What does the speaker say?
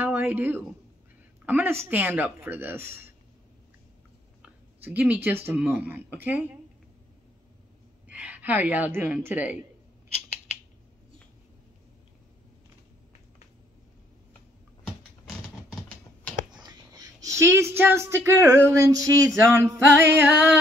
How I do. I'm going to stand up for this. So give me just a moment, okay? How are y'all doing today? She's just a girl and she's on fire.